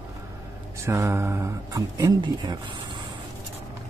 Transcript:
Sa ang NDF.